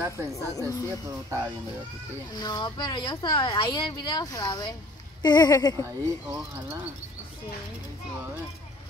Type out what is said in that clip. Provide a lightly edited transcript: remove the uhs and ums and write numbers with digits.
Pensaste, tía, pero no estaba viendo yo a tu tía. No, pero yo estaba, ahí en el video se va a ver. Ahí, ojalá. Sí. Ahí se va a ver.